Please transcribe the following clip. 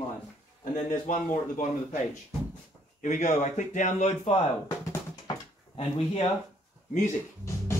And then there's one more at the bottom of the page. Here we go. I click download file and we hear music.